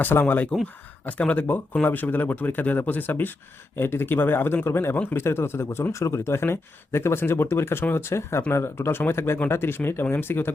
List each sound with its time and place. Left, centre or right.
0.0 s speech: left